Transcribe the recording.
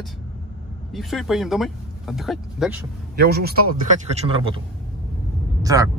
И все, и поедем домой отдыхать дальше. Я уже устал отдыхать и хочу на работу. Так,